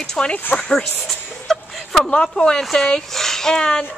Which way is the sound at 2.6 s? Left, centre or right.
Centre.